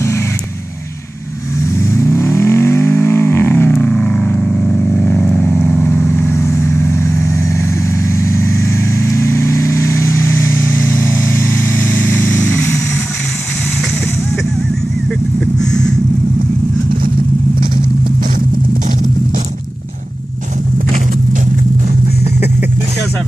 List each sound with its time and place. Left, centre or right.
1.8 s vehicle: left
3.9 s vehicle: centre; by 10.3 s left
11.3 s vehicle: left
15.4 s vehicle: centre